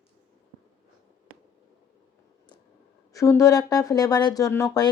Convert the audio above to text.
সুন্দর একটা ফ্লেভারের জন্য কয়েক